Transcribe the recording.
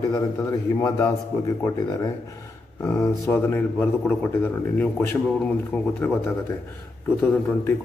ಕೊಟ್ಟಿದ್ದಾರೆ ಅಂತಂದರೆ ಹಿಮಾ ದಾಸ್ ಬಗ್ಗೆ ಕೊಟ್ಟಿದ್ದಾರೆ. ಸೊ ಅದನ್ನು ಇಲ್ಲಿ ಬರೆದು ಕೂಡ ಕೊಟ್ಟಿದ್ದಾರೆ ನೋಡಿ. ನೀವು ಕ್ವಶನ್ ಪೇಪರ್ ಮುಂದೆ ಇಟ್ಕೊಂಡು ಕೂತ್ರೆ ಗೊತ್ತಾಗುತ್ತೆ. 2020.